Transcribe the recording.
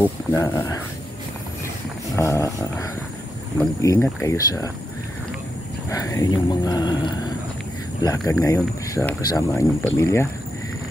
Hope na mag-ingat kayo sa inyong mga lakad ngayon sa kasama inyong pamilya.